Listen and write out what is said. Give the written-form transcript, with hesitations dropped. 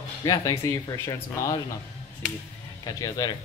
Yeah, thanks to you for sharing some knowledge, and I'll catch you guys later.